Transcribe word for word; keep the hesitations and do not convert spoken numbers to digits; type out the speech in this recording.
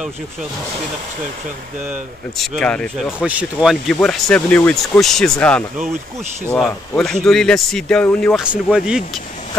وشي خشاد مسكينه خشاد خشاد. نتشكاري خوشي تغوان كيبور حساب نويد كلشي زغانه. نويد كلشي زغانه. والحمد لله السيدة وني واخسن بواديك.